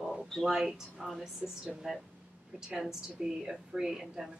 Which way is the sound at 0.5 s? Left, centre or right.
Centre.